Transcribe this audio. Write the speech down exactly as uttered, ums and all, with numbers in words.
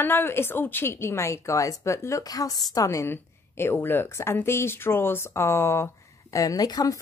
I know it's all cheaply made, guys, but look how stunning it all looks. And these drawers are, um, they come